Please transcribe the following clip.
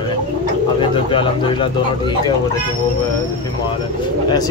अभी तो अल्हम्दुलिल्लाह दोनों ठीक है। वो देखो वो बीमार है ऐसी।